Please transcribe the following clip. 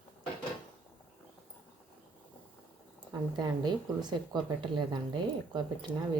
అంతే అండి, పులుసు ఎక్కువ పెట్టలేదండి. ఎక్కువ పెట్టినా.